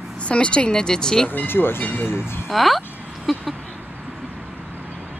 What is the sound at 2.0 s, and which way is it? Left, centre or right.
Speech, left.